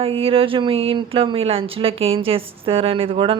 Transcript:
ఈరోజు మీ ఇంట్లో మీ లంచ్లోకి ఏం చేస్తారు అనేది కూడా.